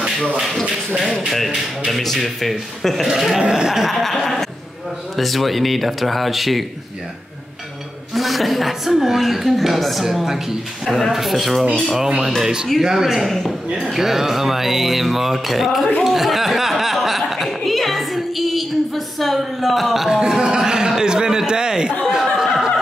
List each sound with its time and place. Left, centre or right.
1.3 s a woman's voice: centre
3.3 s speech: centre
3.7 s a woman's voice: centre
8.1 s a woman's voice: centre
12.4 s speech: centre
13.2 s speech: centre
13.9 s speech: centre
16.0 s a sound: centre
20.2 s speech: centre
22.1 s laughter: centre